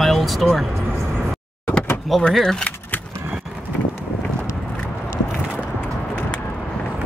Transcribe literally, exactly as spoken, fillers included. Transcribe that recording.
My old store. I'm over here.